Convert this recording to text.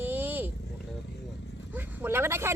หมดแล้วพี่ หมดแล้วก็ได้แค่